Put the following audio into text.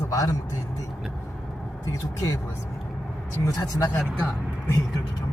말은 못했는데 되게 좋게 보였습니다. 지금도 차 지나가니까 네, 그렇게.